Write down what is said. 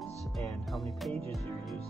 And how many pages you're using.